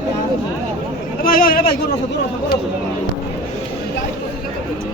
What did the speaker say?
ভাই ভাই ভাই, গরু আছে, গরু আছে, গরু আছে।